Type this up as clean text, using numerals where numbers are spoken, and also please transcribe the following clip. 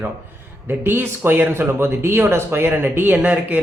இந்த டி ஸ்கொயர்னு சொல்லும்போது டியோட ஸ்கொயர் என்ன? டி என்ன இருக்குது?